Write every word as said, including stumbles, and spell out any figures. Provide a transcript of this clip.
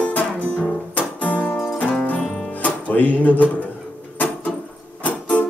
Во имя добра.